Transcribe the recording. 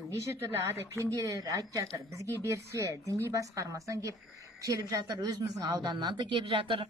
Неше түрлі пенделер айтып жатыр, бізге берсе, діни басқармасынан келіп жатыр, өзіміздің ауданнан да келіп жатыр.